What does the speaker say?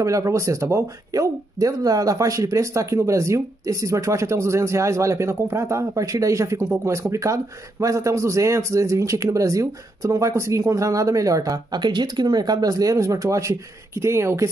Melhor para vocês, tá bom? Eu, dentro da faixa de preço, tá aqui no Brasil, esse smartwatch até uns R$ 200 vale a pena comprar, tá? A partir daí já fica um pouco mais complicado, mas até uns 200, 220 aqui no Brasil, tu não vai conseguir encontrar nada melhor, tá? Acredito que no mercado brasileiro, um smartwatch que tenha o